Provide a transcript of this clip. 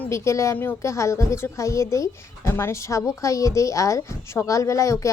বিকেলে আমি ওকে হালকা কিছু খাইয়ে দেই, মানে সাবু খাইয়ে দেই। আর সকালবেলায় ওকে।